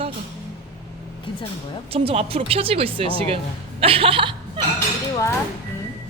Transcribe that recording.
괜찮은 거예요? 점점 앞으로 펴지고 있어요, 지금. 이리 와.